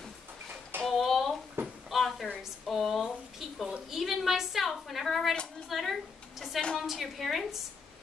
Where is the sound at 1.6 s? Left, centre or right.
Right.